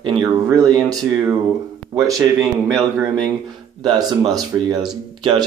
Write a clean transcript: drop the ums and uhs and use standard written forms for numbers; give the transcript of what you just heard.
and you're really into wet shaving, male grooming, that's a must for you guys. Gotta